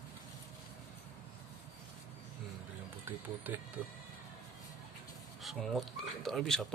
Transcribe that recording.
Ada yang putih-putih tuh. Semut, tapi bisa.